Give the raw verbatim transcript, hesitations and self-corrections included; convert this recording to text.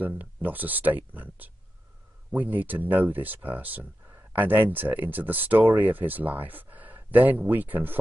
Not a statement. We need to know this person and enter into the story of his life. Then we can